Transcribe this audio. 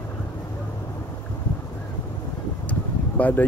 By the